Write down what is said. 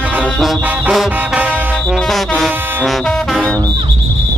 (no speech)